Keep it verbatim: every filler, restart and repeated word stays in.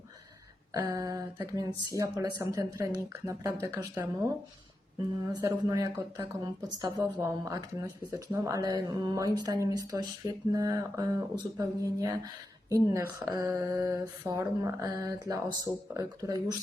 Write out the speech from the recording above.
Tak więc ja polecam ten trening naprawdę każdemu, zarówno jako taką podstawową aktywność fizyczną, ale moim zdaniem jest to świetne uzupełnienie innych form dla osób, które już